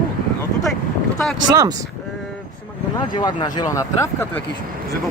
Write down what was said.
No tutaj akurat Slums. Przy McDonaldzie ładna zielona trawka, tu jakiś.